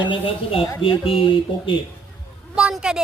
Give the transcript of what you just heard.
นะครับสำหรับ VIP โปเกต บอลกระเด็น